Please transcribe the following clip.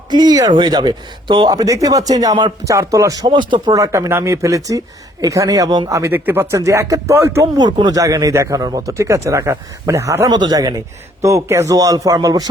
Clear হয়ে যাবে। তো আপনি দেখতে পাচ্ছেন যে আমার চারতলার সমস্ত প্রোডাক্ট আমি নামিয়ে ফেলেছি এখানে, এবং আমি দেখতে পাচ্ছেন যে একটা টয় টম্বুর কোনো জায়গা নেই দেখানোর মতো, ঠিক আছে, রাখা মানে হাঁটার মতো জায়গা নেই। তো ক্যাজুয়াল, ফর্মাল।